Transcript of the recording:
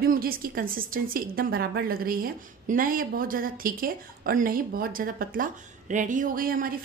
अभी मुझे इसकी कंसिस्टेंसी एकदम बराबर लग रही है, न ये बहुत ज़्यादा थिक है और न ही बहुत ज़्यादा पतला। रेडी हो गई हमारी।